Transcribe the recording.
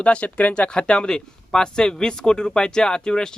शेतकऱ्यांच्या खात्यामध्ये 520 कोटी रुपयाचे अतिवृष्टी.